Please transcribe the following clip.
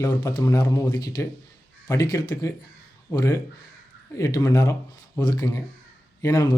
இல்லை ஒரு 10 மணி நேரமோ ஒதுக்கிட்டு படிக்கிறதுக்கு ஒரு 8 மணி நேரம் ஒதுக்குங்க. ஏன்னா நம்ம.